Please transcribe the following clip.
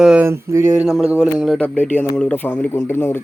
വീഡിയോയിൽ നമ്മളിതുപോലെ നിങ്ങളായിട്ട് അപ്ഡേറ്റ് ചെയ്യാം. നമ്മളിവിടെ ഫാമിൽ കൊണ്ടുവരുന്ന.